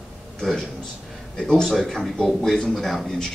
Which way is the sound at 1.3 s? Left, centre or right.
Centre.